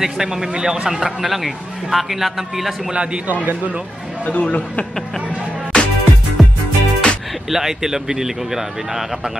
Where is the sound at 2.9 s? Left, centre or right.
Right.